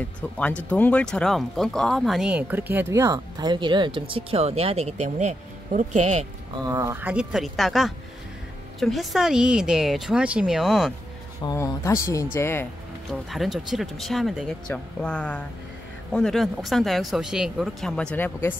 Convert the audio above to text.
완전 동굴처럼 껌껌하니 그렇게 해도요, 다육이를 좀 지켜내야 되기 때문에 이렇게 한 이틀 있다가 좀 햇살이 네, 좋아지면 다시 이제 또 다른 조치를 좀 취하면 되겠죠. 와, 오늘은 옥상 다육 소식 이렇게 한번 전해보겠습니다.